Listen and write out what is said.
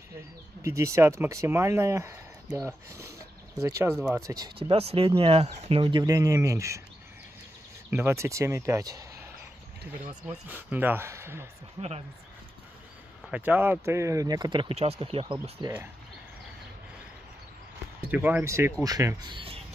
50 максимальная, да, за час 20. У тебя средняя, на удивление, меньше. 27,5. Тебе 28? Да. Разница. Хотя ты в некоторых участках ехал быстрее. Одеваемся и кушаем.